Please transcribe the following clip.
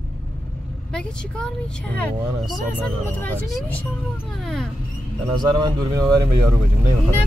مگه چیکار می‌کرد؟ واقعا اصلا متوجه نمی‌شم واقعا. به نظر من دوربین رو ببریم به یارو بدیم. نمی‌خواد.